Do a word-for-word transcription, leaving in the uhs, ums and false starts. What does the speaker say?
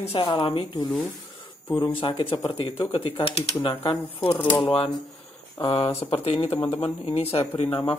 Saya alami dulu burung sakit seperti itu ketika digunakan fur loloan uh, seperti ini teman-teman. Ini saya beri nama.